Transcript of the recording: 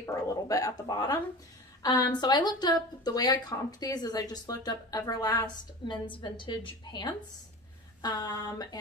A little bit at the bottom. So I looked up, the way I comped these is I just looked up Everlast men's vintage pants. And